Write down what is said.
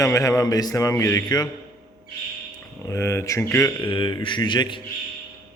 Ve hemen beslemem gerekiyor. Çünkü üşüyecek.